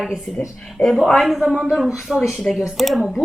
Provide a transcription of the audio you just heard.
Göstergesidir. Bu aynı zamanda ruhsal işi de gösterir ama bu